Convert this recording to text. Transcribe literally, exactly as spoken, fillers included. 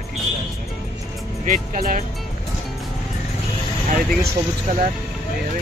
Red colour, আর এদিকে সবুজ colour.